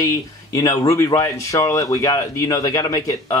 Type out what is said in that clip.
You know, Ruby Riott and Charlotte, we got, you know, they got to make it